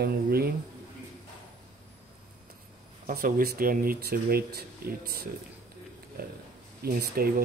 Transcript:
Ring. Also, we still need to wait it in stable.